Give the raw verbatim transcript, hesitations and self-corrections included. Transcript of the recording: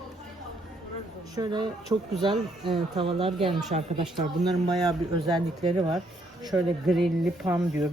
Şöyle çok güzel e, tavalar gelmiş arkadaşlar. Bunların bayağı bir özellikleri var. Şöyle grilli pan diyor.